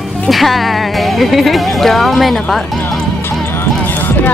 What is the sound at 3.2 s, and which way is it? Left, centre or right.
Music, left.